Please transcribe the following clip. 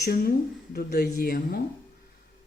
Додаємо.